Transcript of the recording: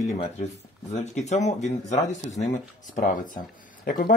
Завдяки цьому він з радістю з ними справиться. Як ви бачите,